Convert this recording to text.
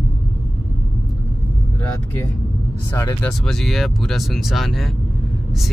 रात के 10:30 बजे है, पूरा सुनसान है।